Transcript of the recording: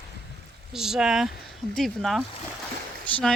Że Divna, przynajmniej.